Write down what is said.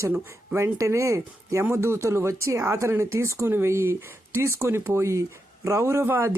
వెంటనే యమదూతలు వచ్చి అతనిని తీసుకుని పోయి రౌరవాది.